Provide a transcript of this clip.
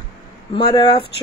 Mother of three.